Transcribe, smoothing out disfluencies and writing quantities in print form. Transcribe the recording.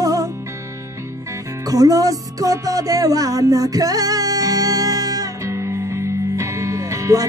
殺すことではなく。